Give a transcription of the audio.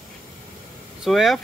So after